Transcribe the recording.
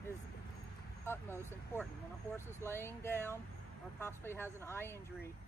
is utmost important. When a horse is laying down or possibly has an eye injury,